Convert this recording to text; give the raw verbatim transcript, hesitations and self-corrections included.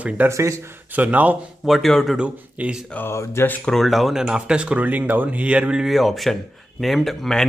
Interface. So now what you have to do is uh, just scroll down, and after scrolling down, here will be an option named manage.